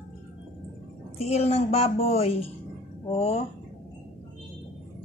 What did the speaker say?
Tiil ng baboy. Oh.